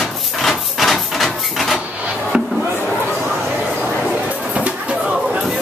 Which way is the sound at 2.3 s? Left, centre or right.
Centre.